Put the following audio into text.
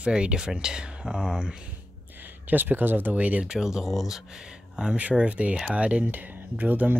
Very different, just because of the way they've drilled the holes. I'm sure if they hadn't drilled them